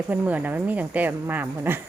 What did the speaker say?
เพิ่นมื้อน่ะมันมีตั้งแต่ม้ามเพิ่นน่ะ